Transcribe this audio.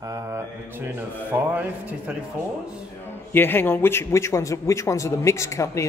The tune of 5 T-34s. Yeah, hang on. Which ones are the mixed company?